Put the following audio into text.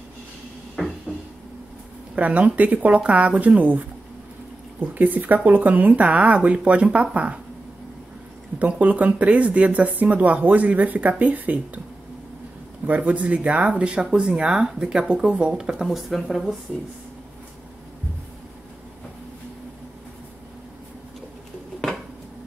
Pra não ter que colocar água de novo. Porque se ficar colocando muita água, ele pode empapar. Então, colocando 3 dedos acima do arroz, ele vai ficar perfeito. Agora eu vou desligar, vou deixar cozinhar. Daqui a pouco eu volto pra tá mostrando pra vocês.